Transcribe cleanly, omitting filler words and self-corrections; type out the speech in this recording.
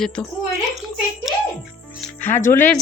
যেত। হ্যাঁ, জলের।